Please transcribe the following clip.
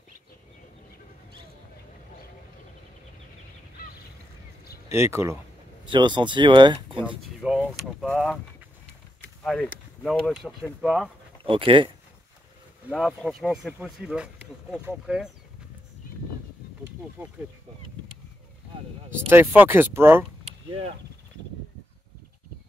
Écolo. Petit ressenti, ouais. Il y a un petit vent sympa. Allez, là on va chercher le par. Ok. Là, franchement, c'est possible, hein. Faut se concentrer. Faut se concentrer, putain. Ah là là là. Stay focused, bro. Yeah.